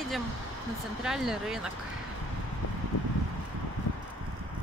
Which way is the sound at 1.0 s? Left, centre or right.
Centre.